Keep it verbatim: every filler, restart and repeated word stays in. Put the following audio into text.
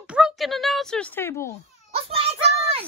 Broken announcer's table. What's on?